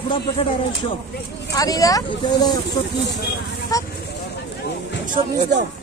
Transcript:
পুরা প্যাকেট 250। আর এরা? এটা হলো 130। 120 দাও।